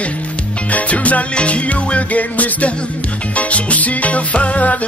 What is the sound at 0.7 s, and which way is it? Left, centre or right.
Music, left.